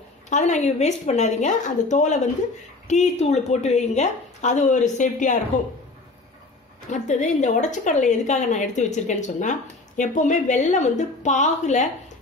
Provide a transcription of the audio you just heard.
அதை நாங்கள் வேஸ்ட் பண்ணாதீங்க. அந்த தோலை வந்து டீ தூள் போட்டு வைங்க, அது ஒரு சேஃப்டியாக இருக்கும். அடுத்தது இந்த உடச்ச கடலை எதுக்காக நான் எடுத்து வச்சுருக்கேன்னு சொன்னால், எப்போவுமே வெல்லம் வந்து பாகுல